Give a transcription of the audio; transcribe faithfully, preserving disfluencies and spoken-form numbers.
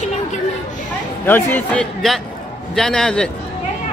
Can you give me? No, she, she Jan, Jan has it.